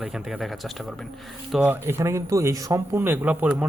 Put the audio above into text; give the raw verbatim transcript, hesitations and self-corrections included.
এখান থেকে দেখার চেষ্টা করবেন। তো এখানে কিন্তু এই সম্পূর্ণ এগুলো পড়ে মনে।